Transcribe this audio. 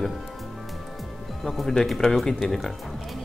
Dá uma conferida aqui pra ver o que tem, né, cara?